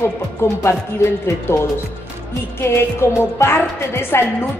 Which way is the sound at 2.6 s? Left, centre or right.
Left.